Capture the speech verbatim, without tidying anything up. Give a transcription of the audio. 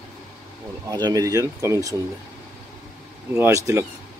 और आजा मेरी जान कमिंग सून में। राज तिलक।